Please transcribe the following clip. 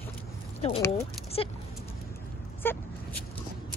No. Sit. Sit.